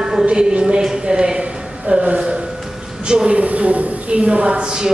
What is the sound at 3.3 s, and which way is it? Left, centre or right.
A woman's voice, right.